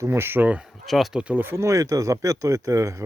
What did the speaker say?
Тому що часто телефонуєте, запитуєте.